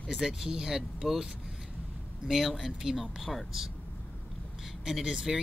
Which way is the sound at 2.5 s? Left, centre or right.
Centre.